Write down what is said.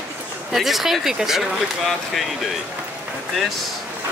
Het is geen Pikachu. Werkelijk waar geen idee. Het is...